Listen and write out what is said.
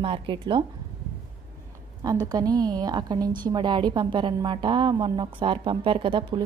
మార్కెట్లో. అందుకని అక్కడి నుంచి మా డాడీ పంపారనమాట. మొన్న ఒకసారి పంపారు కదా.